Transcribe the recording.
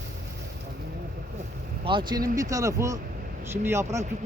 Bahçenin bir tarafı şimdi yaprak tutmuş.